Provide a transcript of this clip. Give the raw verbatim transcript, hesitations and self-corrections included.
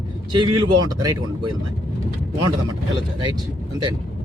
చెవి వీలు బాగుంటుంది. రైట్ ఉండి పోయింది, బాగుంటుంది అన్నమాట. వెళ్ళొచ్చు రైట్, అంతే అండి.